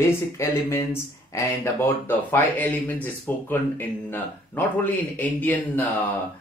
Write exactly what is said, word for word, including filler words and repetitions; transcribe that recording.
Basic elements and about the five elements is spoken in uh, not only in Indian uh,